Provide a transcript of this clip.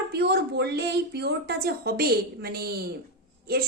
Pure বললে এই পিওরটা যে হবে, মানে এর।